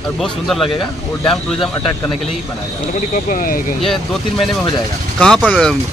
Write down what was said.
और बहुत सुंदर लगेगा। वो dam tourism attract करने के लिए ही बनाया जाएगा। ये 2-3 महीने में हो जाएगा। कहाँ पर?